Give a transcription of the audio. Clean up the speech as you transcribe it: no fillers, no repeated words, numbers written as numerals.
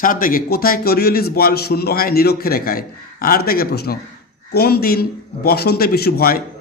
7 দাগে কোথায় কোরিওলিস বল শূন্য হয়? নিরক্ষরেখায়। 8 দাগের প্রশ্ন, কোন দিন বসন্তে বিষুব হয়?